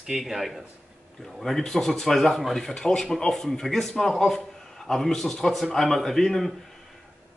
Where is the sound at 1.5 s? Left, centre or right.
Centre.